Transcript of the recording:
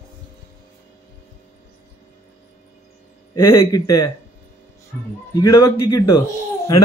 ए किट्टे, इकडे बघ की किट्टो.